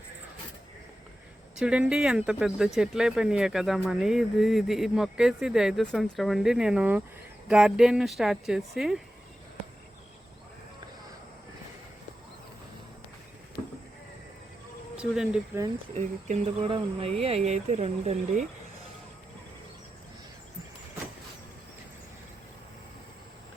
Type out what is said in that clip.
చూడండి ఎంత పెద్ద చెట్లు అయిపోయినాయో కదా మనీ. ఇది మొక్కేసి ఇది 5వ సంవత్సరం అండి నేను గార్డెన్ స్టార్ట్ చేసి. చూడండి ఫ్రెండ్స్, కింద కూడా ఉన్నాయి. అవి అయితే 2 అండి.